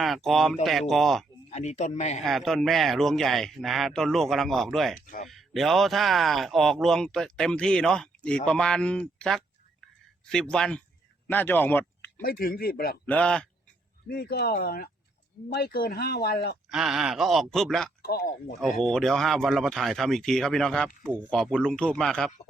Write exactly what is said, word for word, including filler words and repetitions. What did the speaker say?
กอมันแตกกอ อันนี้ต้นแม่ อ่าต้นแม่รวงใหญ่นะฮะต้นลูกกำลังออกด้วย ครับ เดี๋ยวถ้าออกรวงเต็มที่เนาะอีกประมาณสักสิบวัน น่าจะออกหมด ไม่ถึงสิบหรอก เหรอ นี่ก็ไม่เกินห้าวันแล้ว อ่าอ่าก็ออกพึบแล้ว ก็ออกหมด โอ้โห เดี๋ยวห้าวันเรามาถ่ายทำอีกทีครับพี่น้องครับโอ้ขอบคุณลุงทูบมากครับ